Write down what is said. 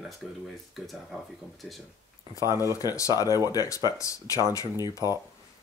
That's good. Always good to have healthy competition. And finally, looking at Saturday, what do you expect? A challenge from Newport?